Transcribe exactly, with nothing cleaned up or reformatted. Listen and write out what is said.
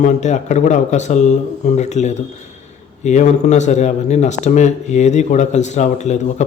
అంటే అక్కడ కూడా అవకాశాలు ఉండట్లేదు. ఏమనుకున్నా సరే అవన్నీ నష్టమే, ఏది కూడా కలిసి రావట్లేదు. ఒక.